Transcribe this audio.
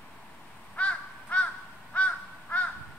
(no speech)